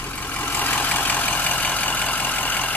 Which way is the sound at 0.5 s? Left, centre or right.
Left.